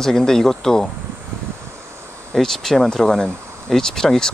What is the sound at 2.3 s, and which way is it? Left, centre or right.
Speech, centre.